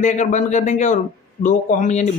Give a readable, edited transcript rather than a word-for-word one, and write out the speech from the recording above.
देकर बंद कर देंगे और 2 को हम यानी।